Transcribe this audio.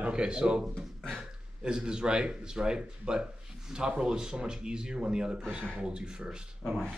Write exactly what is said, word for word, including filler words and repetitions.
Okay, so is this right? This right? But top roll is so much easier when the other person holds you first. Oh my.